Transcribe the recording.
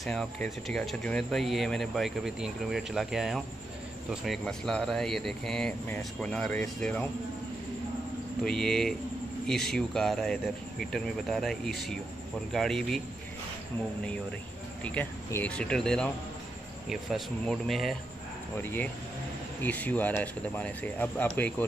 आप कैसे? ठीक है। अच्छा जुनैद भाई, ये मैंने बाइक अभी 3 किलोमीटर चला के आया हूँ, तो उसमें एक मसला आ रहा है। ये देखें, मैं इसको ना रेस दे रहा हूँ तो ये ECU का आ रहा है, इधर मीटर में बता रहा है ECU, और गाड़ी भी मूव नहीं हो रही। ठीक है, ये एक्सीटर दे रहा हूँ, ये फर्स्ट मोड में है और ये ECU आ रहा है इसको दबाने से। अब आपको एक और।